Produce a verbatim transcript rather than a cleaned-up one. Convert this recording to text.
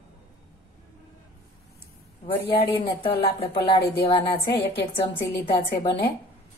વરિયાળી ને તલ આપણે પલાળી દેવાના છે. એક એક ચમચી લીધા છે બંને.